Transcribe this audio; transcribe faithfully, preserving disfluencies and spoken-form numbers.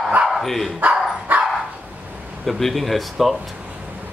Hey, the bleeding has stopped.